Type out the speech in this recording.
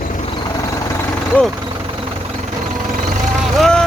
โอ้